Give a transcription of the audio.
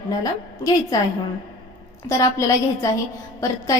आपल्याला घ्यायचं आहे. तर आपल्याला घ्यायचं आहे परत काय.